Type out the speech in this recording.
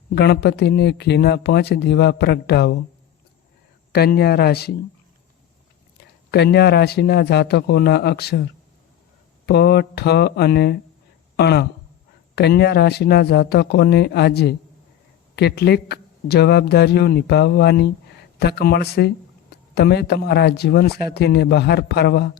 ગણપતિને ઘીના 5 દીવા પ્રગટાવો. કન્યા રાશિ. કન્યા રાશિના જાતકોના અક્ષર પ, ઠ અને અણ. કન્યા રાશિના જાતકોને આજે કેટલીક જવાબદારીઓ નિભાવવાની તક મળશે. તમે તમારા જીવનસાથીને બહાર ફરવા.